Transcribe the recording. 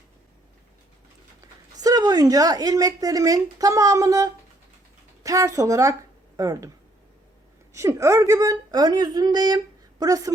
Sıra boyunca ilmeklerimin tamamını ters olarak ördüm. Şimdi örgümün ön yüzündeyim. Burası